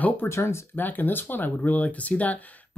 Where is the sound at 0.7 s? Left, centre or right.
Left.